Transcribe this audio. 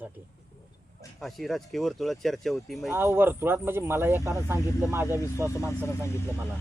अशी राजकीय वर्तुळात चर्चा होती मग. वर्तुळात म्हणजे मला एकानं सांगितलं, माझ्या विश्वासू माणसानं सांगितलं मला.